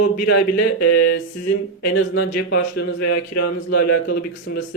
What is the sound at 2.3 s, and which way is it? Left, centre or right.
Speech, left.